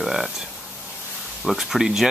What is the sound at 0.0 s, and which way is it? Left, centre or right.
Speech, centre.